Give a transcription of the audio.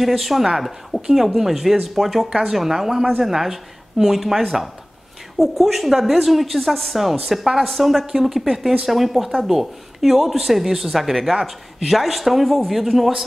Direcionada, o que em algumas vezes pode ocasionar uma armazenagem muito mais alta. O custo da desunitização, separação daquilo que pertence ao importador e outros serviços agregados já estão envolvidos no orçamento.